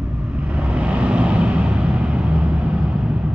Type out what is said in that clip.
(no speech)